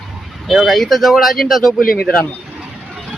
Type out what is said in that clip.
हे बघा, इथं जवळ अजिंठा चौफुली मित्रांनो.